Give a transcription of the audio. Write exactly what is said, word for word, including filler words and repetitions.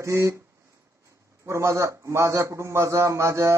वर माझा माझ्या कुटुंबाचा, माझ्या.